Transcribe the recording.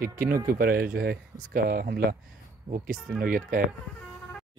कि किन्नू के ऊपर जो है इसका हमला वो किस नौइयत का है।